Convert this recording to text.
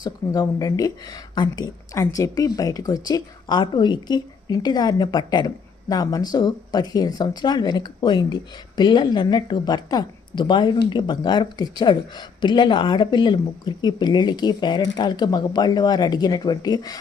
సుఖంగా ఉండండి అంతే అని చెప్పి బయటకు వచ్చి ఆటో ఎక్కి ఇంటి దారిన పట్టాను. నా మనసు 15 సంవత్సరాలు వెనక్కిపోయింది. పిల్లలు అన్నట్టు భర్త దుబాయ్ నుండి బంగారపు తెచ్చాడు. పిల్లలు ఆడపిల్లలు ముగ్గురికి పెళ్ళిళ్ళకి పేరెంటాలకి మగవాళ్ళ వారు అడిగినటువంటి.